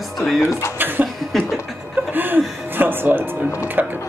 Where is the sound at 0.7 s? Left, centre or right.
Right.